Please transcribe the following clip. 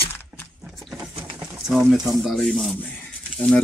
Co my tam dalej mamy?